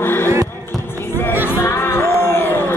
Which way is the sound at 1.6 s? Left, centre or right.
Left.